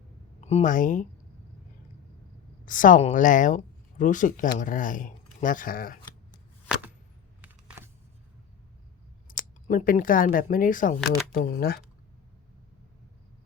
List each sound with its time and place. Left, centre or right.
0.4 s speech: left
2.6 s speech: left
7.4 s a sound: centre
9.2 s speech: left